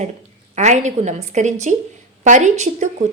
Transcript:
ఆయనకు నమస్కరించి పరీక్షిత్తు.